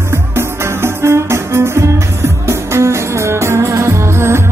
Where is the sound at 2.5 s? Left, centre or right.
Right.